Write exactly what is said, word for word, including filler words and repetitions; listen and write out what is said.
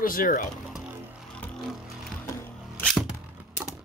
To zero.